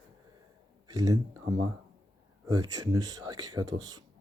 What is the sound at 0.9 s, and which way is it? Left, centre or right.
Speech, centre.